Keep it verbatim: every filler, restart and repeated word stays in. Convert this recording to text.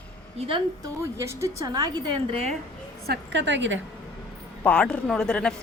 ಇದಂತೂ ಎಷ್ಟು ಚೆನ್ನಾಗಿದೆ ಅಂದರೆ ಸಖತ್ತಾಗಿದೆ. ಬಾರ್ಡ್ರ್ ನೋಡಿದ್ರೇ.